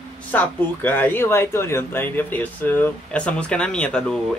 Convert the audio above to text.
Sapucaí vai todo entrar em depressão. Essa música é na minha, tá? Do